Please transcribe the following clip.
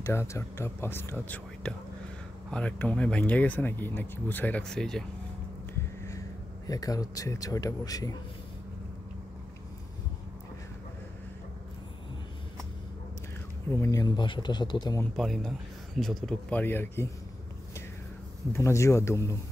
চারটা, পাঁচটা, ছয়টা, আর একটা মনে হয় ভেঙে গেছে নাকি নাকি গুছাই রাখছে। এই যে একার হচ্ছে ছয়টা বড়শি। রোমানিয়ান ভাষাটা তো তেমন পারি না, যতটুকু পারি আর কি। Bună ziua, domnul.